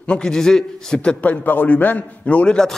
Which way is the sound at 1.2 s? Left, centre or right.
Left.